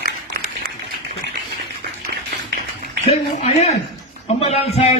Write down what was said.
અહીંયા જ અંબાલાલ સાહેબ.